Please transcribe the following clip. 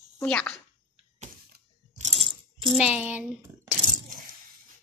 Yeah. Man.